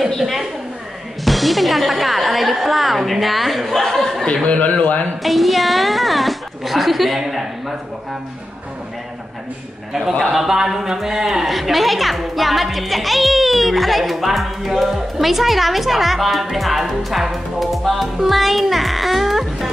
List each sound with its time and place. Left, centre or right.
0.2 s a sound: centre
1.2 s speech: centre
4.5 s a man's voice: left
5.2 s a woman's voice: centre
10.2 s a woman's voice: centre